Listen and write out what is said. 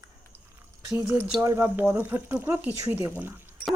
ফ্রিজের জল বা বরফের টুকরো কিছুই দেবো না।